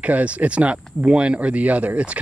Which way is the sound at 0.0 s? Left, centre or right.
Right.